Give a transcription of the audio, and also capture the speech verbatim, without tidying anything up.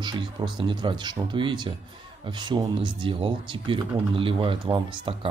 Их просто не тратишь. Но вот вы видите, все он сделал. Теперь он наливает вам стакан.